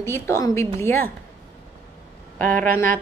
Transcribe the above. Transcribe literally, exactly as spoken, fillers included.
Dito ang Biblia para natin.